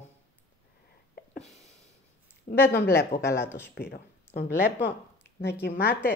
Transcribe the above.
Δεν τον βλέπω καλά το Σπύρο. Τον βλέπω να κοιμάται.